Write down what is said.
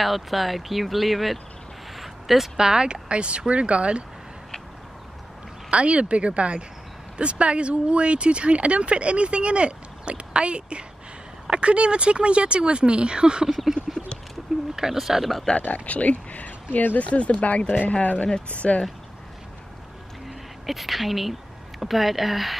Outside, can you believe it? This bag, I swear to God, I need a bigger bag. This bag is way too tiny. I don't fit anything in it. Like, I couldn't even take my Yeti with me. I'm kind of sad about that, actually. Yeah, this is the bag that I have, and it's tiny, but